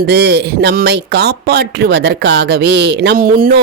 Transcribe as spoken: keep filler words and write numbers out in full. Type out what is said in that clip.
நம்மை காப்பாற்றுவதற்காகவே நம் முன்னோர்.